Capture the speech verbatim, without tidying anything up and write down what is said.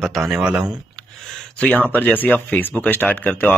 बताने वाला हूँ। सो यहाँ पर जैसे ही आप फेसबुक स्टार्ट करते हो।